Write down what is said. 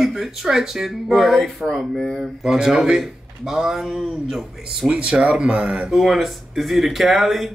Keep it treaching, bro. Where they from, man? Bon Jovi. Bon Jovi. Sweet Child of Mine. Who wanna? Is either Cali?